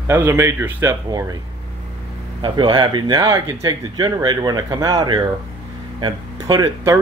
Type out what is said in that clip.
That was a major step for me. I feel happy. Now I can take the generator when I come out here and put it 30